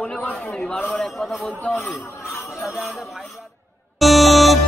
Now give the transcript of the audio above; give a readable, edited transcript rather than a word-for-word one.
মনে করছো নাকি বারবার এক কথা বলতে হবে? সাথে আমাদের ভাই।